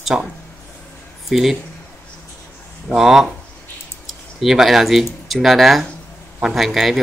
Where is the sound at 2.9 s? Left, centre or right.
Centre.